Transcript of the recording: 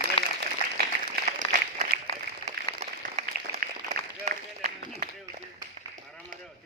न जाता मारामाऱ्या होते.